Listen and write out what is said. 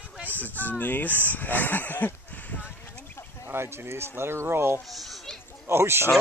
This is Janice. All right, Janice, let her roll. Oh, shit.